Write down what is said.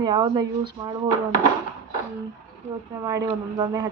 ಯಾವ್ದನ್ನ ಯೂಸ್ ಮಾಡ್ಬೋದು ಅಂತ ಯೋಚನೆ ಮಾಡಿ ಒಂದೊಂದನ್ನೇ.